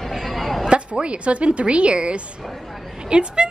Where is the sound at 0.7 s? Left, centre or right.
Right.